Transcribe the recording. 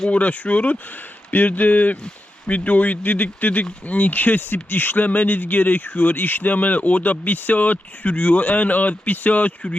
Uğraşıyoruz. Bir de videoyu didik didik kesip işlemeniz gerekiyor. İşleme o da bir saat sürüyor. En az bir saat sürüyor.